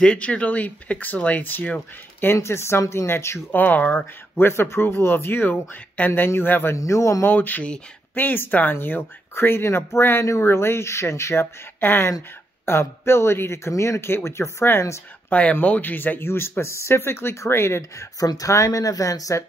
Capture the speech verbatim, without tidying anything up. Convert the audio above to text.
Digitally pixelates you into something that you are with approval of you, and then you have a new emoji based on you, creating a brand new relationship and ability to communicate with your friends by emojis that you specifically created from time and events that